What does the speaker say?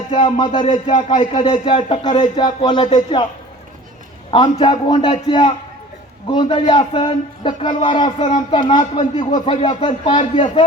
मदाऱ्याच्या, कायकड्याच्या, टकऱ्याच्या, कोलाट्याच्या, आमच्या गोंडाच्या, गोंधळी आसन, डक्कलवार आसन, आमचा नाथपंथी गोसावी आसन, पारधी आसन.